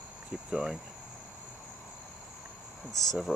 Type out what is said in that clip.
Keep going. And several.